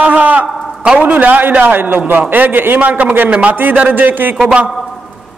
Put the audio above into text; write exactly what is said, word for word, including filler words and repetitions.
قول لا إله إلا الله. ඒගේ ඊමාන් කමගේ මේ මතී දරජේ කී කොබා.